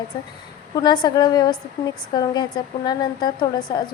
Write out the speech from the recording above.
पुन्हा सगळं व्यवस्थित मिक्स करून घ्यायचं. पुन्हा नंतर थोडंसं अजून.